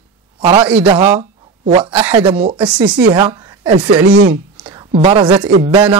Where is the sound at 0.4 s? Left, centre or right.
Right.